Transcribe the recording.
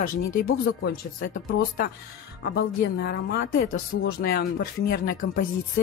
Не дай бог закончится. Это просто обалденные ароматы, это сложная парфюмерная композиция.